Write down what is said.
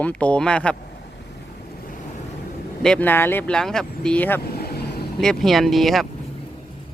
มโตมากครับ เล็บหน้าเล็บหลังครับดีครับ เล็บเหียนดีครับ